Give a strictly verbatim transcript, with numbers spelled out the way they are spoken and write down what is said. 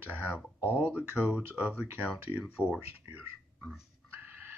To have all the codes of the county enforced. Yes. Mm.